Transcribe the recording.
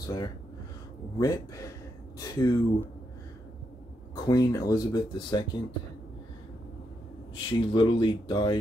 There. Rip to Queen Elizabeth II. She literally died.